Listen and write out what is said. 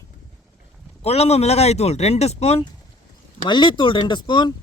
குழம்பு மிளகாய் தூள் 2 ஸ்பூன், மல்லித்தூள் 2 ஸ்பூன்.